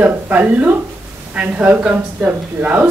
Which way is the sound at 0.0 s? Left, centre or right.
Right.